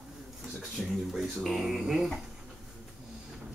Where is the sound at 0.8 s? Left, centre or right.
Centre.